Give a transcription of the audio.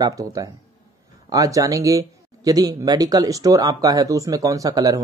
प्राप्त होता है। आज जानेंगे यदि मेडिकल स्टोर आपका है तो उसमें कौन सा कलर।